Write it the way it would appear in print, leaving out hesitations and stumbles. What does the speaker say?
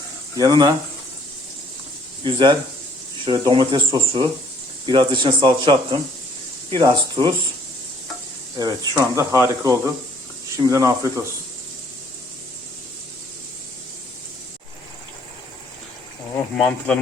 Yanına güzel şöyle domates sosu, biraz içine salça attım. Biraz tuz. Evet, şu anda harika oldu. Şimdiden afiyet olsun. Oh, mantılarım.